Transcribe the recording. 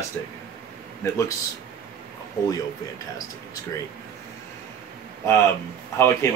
And it looks holio fantastic. It's great. How I came